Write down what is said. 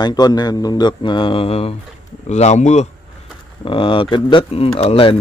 Anh Tuân được rào mưa, cái đất ở nền.